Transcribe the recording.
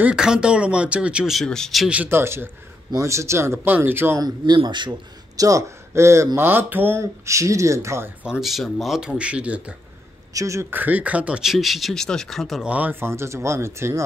可以看到了吗？这个就是一个清晰大学，我们是这样的，帮你装密码锁，叫马桶洗脸台，房子是马桶洗脸台，就是可以看到清晰清晰大家看到了啊，房子在外面挺好。